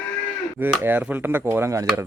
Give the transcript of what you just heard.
ഇത് എയർ ഫിൽറ്ററിന്റെ കോലം കാണിച്ചു തരാം.